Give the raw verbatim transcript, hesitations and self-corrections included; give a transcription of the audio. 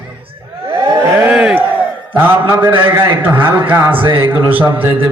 তা আপনাদের এলাকায় একটু হালকা আছে, এগুলো সব চাইতে।